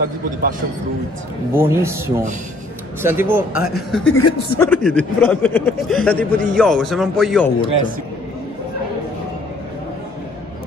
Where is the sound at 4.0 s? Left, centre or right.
Left.